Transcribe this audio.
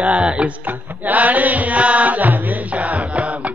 Iska. Yarinya Lami Shagamu.